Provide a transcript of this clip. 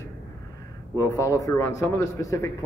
We'll follow through on some of the specific